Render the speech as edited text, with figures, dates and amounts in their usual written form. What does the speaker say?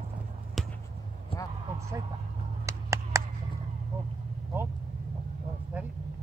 Now, come straight back. Hold, hold. Steady.